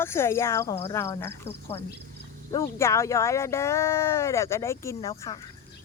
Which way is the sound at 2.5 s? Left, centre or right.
Centre.